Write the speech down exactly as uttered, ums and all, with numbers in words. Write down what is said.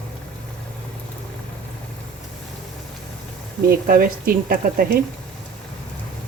मी एका वेळेस तीन टाकत आहे.